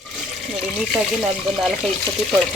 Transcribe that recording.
ನೋಡಿ, ನೀಟಾಗಿ ನಂದು ನಾಲ್ಕೈದು ಸತಿ ತೊಳ್ಕೊಂಡು.